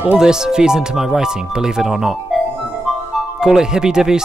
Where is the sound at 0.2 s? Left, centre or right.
Centre.